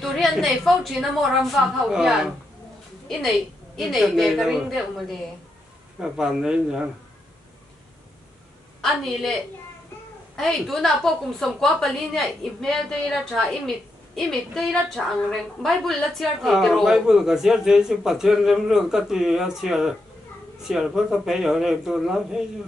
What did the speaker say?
Tur hi an nei fo thin a maw ram vak ho hian i nei ve ka ring deuh mawle. Ka van nei nia. A nih leh hei tunah pawh kum 94 nia i hmel te ila tha, i mit te ila tha ang reng. Bible la chhiar thei tiraw? Bible ka chhiar thei chu Pathian remruat ka ti a, chhiar pawh ka peih ang reng tunlai phei chu.